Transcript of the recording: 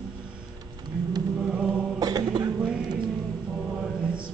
You were only waiting for this.